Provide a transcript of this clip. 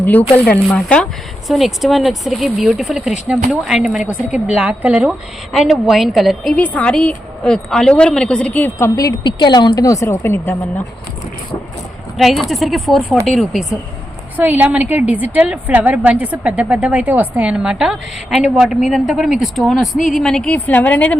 Blue colour అనమాట. So next one వచ్చేసరికి beautiful Krishna blue and మనకి వచ్చేసరికి black colour and wine colour. ఇవి sorry all over మనకి వచ్చేసరికి కంప్లీట్ పిక్ ఎలా ఉంటుందో ఒకసారి ఓపెన్ ఇద్దామన్నా. ప్రైస్ వచ్చేసరికి 440 రూపీస్. సో ఇలా మనకి digital flower bunches పెద్ద పెద్దవి అయితే వస్తాయన్నమాట. అండ్ వాటి మీదంతా కూడా మీకు స్టోన్ వస్తుంది. ఇది మనకి ఫ్లవర్ అనేది.